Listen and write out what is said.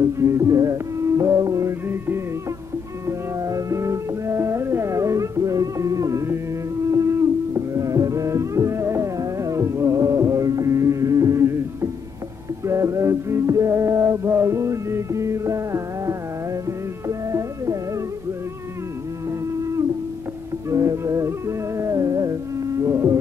భవునికి Rani Saraswati Saraswati Sarasija భవునికి Rani Saraswati. Sarasa.